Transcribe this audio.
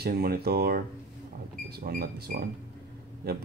Monitor. This one, not this one. You have